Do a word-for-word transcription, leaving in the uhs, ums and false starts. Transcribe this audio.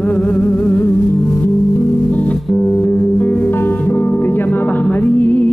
Te llamabas María.